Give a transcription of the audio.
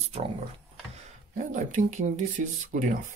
Stronger. And I'm thinking this is good enough.